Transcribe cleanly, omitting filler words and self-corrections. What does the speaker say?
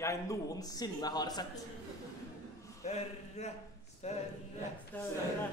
Jeg noensinne har sett. Større, større, større.